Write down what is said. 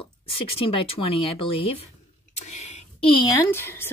16 by 20, I believe. And so